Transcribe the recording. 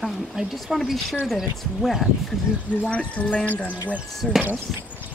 I just want to be sure that it's wet because you want it to land on a wet surface.